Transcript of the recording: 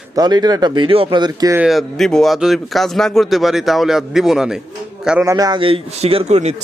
তাহলে এটার একটা ভিডিও আপনাদেরকে দিব, আর যদি কাজ না করতে পারি তাহলে আর দিব না নে, কারণ আমি আগেই স্বীকার করে নিচ্ছি।